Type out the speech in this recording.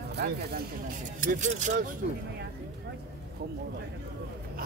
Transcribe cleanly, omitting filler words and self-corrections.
Danke, danke, danke. Wie viel zahlst du? Komm, oder?